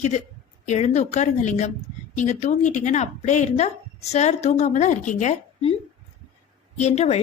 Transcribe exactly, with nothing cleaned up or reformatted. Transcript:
இது எழுந்து உட்காருங்க லிங்கம். நீங்க தூங்கிட்டீங்கன்னு அப்படியே இருந்தா சார் தூங்காம தான் இருக்கீங்க ம் என்றவள்.